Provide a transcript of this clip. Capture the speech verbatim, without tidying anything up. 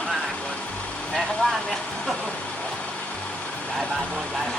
แต่ข้างล่างเนี่ย ย้ายบ้านด้วยย้าย